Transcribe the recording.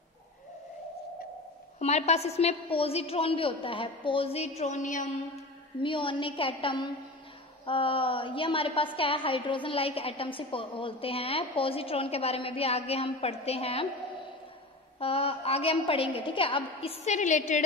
हमारे पास इसमें पॉजिट्रॉन भी होता है, positronium, muonic atom, ये हमारे पास क्या है, hydrogen like atom से होते हैं। पॉजिट्रॉन के बारे में भी आगे हम पढ़ते हैं, आगे हम पढ़ेंगे, ठीक है। अब इससे रिलेटेड।